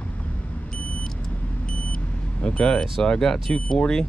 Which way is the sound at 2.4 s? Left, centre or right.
Left.